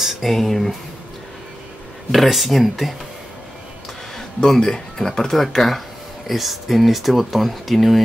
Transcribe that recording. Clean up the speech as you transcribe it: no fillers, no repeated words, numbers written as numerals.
Reciente, donde en la parte de acá, es en este botón tiene.